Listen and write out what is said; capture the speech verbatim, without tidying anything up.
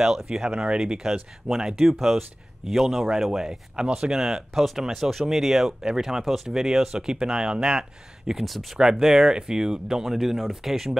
Bell if you haven't already, because when I do post, you'll know right away. I'm also gonna post on my social media every time I post a video, so keep an eye on that. You can subscribe there if you don't wanna do the notification bell.